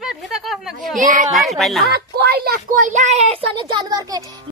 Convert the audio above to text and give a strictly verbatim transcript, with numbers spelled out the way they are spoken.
ना छिपाइल ना। कोयला कोयला ऐसने जानवर के।